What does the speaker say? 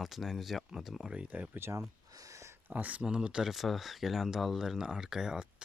Altını henüz yapmadım. Orayı da yapacağım. Asmanı bu tarafa gelen dallarını arkaya attım.